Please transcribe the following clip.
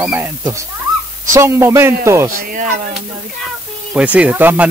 Momentos. Son momentos. Pues sí, de todas maneras.